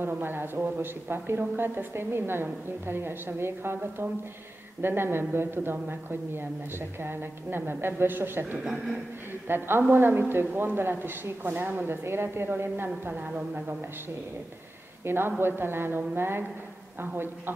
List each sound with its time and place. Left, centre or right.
0.2 s a woman's voice: right
8.6 s a man's voice: centre
9.3 s a woman's voice: right
12.0 s a woman's voice: right
13.1 s a woman's voice: right
15.0 s a woman's voice: right